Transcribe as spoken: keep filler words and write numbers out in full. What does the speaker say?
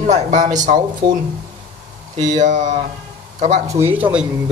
Loại ba mươi sáu full. Thì uh, các bạn chú ý cho mình.